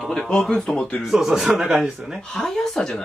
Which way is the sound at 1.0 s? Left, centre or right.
Centre.